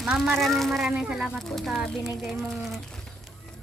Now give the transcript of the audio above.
Ma'am, maraming maraming salamat po sa binigay mong.